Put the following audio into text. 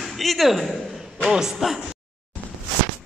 Etu obostha.